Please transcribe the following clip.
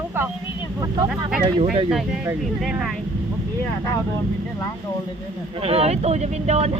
ได้อยู่ได้อยู่ได้อยู่ ได้ไหม เมื่อกี้อะถ้าเอาโดรนบินเนี่ยล้างโดรนเลยเนี่ย เออพี่ตู่จะบินโดรน